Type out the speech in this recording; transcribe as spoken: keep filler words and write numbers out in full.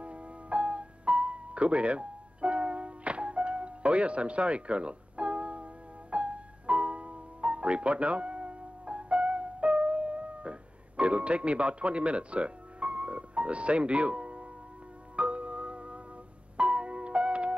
Cooper here. Oh, yes, I'm sorry, Colonel. Report now? Uh, it'll take me about twenty minutes, sir. Uh, the same to you.